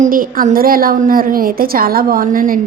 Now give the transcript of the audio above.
అందరూ ఎలా ఉన్నారు? నేనైతే చాలా బాగున్నానండి.